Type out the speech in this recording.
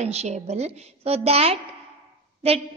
Differentiable, so that